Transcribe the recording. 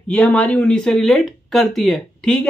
ये हमारी उन्हीं से रिलेट करती है, ठीक है।